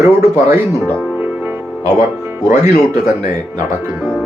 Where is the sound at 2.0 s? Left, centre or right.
Right.